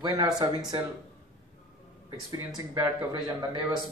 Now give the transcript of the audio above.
When our serving cell experiencing bad coverage and the neighbors